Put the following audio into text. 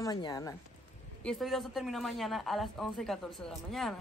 Mañana. Y este video se termina mañana a las 11:14 de la mañana.